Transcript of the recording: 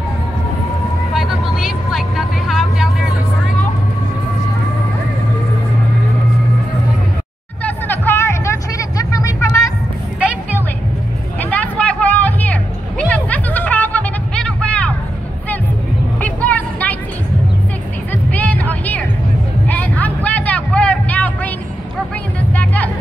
By the belief like that they have down there in the circle. Us in a car and they're treated differently from us, they feel it. And that's why we're all here. Because this is a problem and it's been around since before the 1960s. It's been here. And I'm glad that we're bringing this back up.